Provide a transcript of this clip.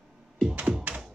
(no speech)